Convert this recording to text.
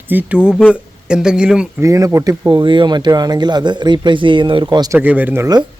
ഈ ട്യൂബ് എന്തെങ്കിലും വീണ് പൊട്ടിപ്പോവുകയോ മറ്റോ ആണെങ്കിൽ അത് റീപ്ലേസ് ചെയ്യുന്ന ഒരു കോസ്റ്റൊക്കെ വരുന്നുള്ളൂ.